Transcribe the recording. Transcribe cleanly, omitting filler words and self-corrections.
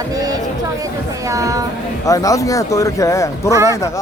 많이 시청해주세요. 아, 나중에 또 이렇게 돌아다니다가.